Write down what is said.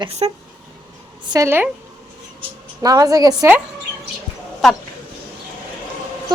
দেখছেন, ছেলে নামাজে গেছে, তার।